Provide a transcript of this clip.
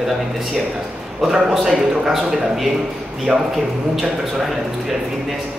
Completamente ciertas. Otra cosa y otro caso que también, digamos que muchas personas en la industria del fitness